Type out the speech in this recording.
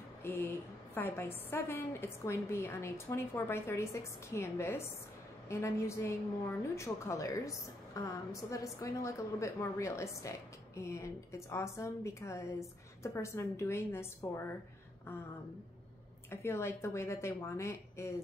A 5x7. It's going to be on a 24 by 36 canvas, and I'm using more neutral colors so that it's going to look a little bit more realistic. And it's awesome because the person I'm doing this for, I feel like the way that they want it is